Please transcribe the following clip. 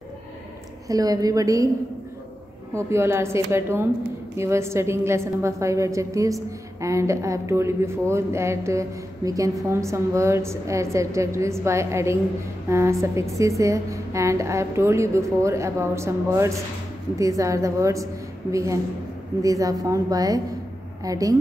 Hello everybody, hope you all are safe at home. We were studying lesson number 5, adjectives, and I have told you before that we can form some words as adjectives by adding suffixes here, and I have told you before about some words. These are the words we have, these are formed by adding.